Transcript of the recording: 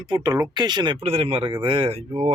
போட்ட லொக்கேஷன் எப்படி தெரியுமா இருக்குது? ஐயோ.